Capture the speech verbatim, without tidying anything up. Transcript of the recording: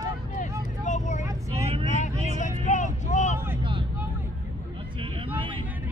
Let's go, Warriors. Let's go, draw. That's it, Emery.